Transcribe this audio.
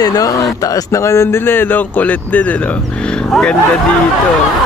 Eh, no? Taas ng ano nila, eh, no? Ang kulit din, eh, no? Ganda dito.